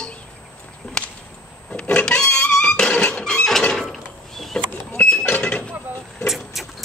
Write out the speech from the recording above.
More, Bubba.